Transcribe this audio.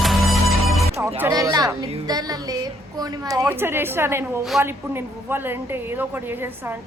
Torture చేసా. నిద్రలో లేపుకొని మరి. టార్చర్ చేసా. నేను పోవాలి ఇప్పుడు, నేను పోవాలంటే ఏదో ఒకటి చేసేస్తా అంటే.